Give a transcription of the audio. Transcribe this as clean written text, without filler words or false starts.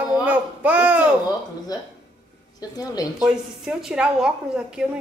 Meu povo! Esse é o óculos, é? Eu tenho lente. Pois se eu tirar o óculos aqui, eu não